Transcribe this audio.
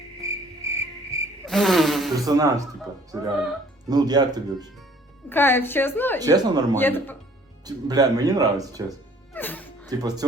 Персонаж, типа, в серіалі. Ну, як тобі вообще? Кайф, чесно. Чесно, нормально? Я типу. Бля, мені нравится, чесно. Типа, в